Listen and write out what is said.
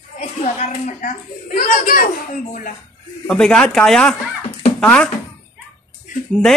Eh, makarma siya. Yung ginagawa kong bola. Mabigat? Kaya? Ha? Hindi.